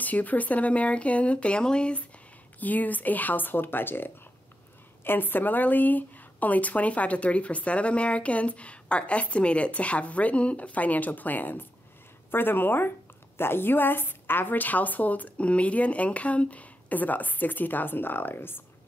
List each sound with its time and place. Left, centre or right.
0.0 s a woman's voice: left
2.6 s a woman's voice: left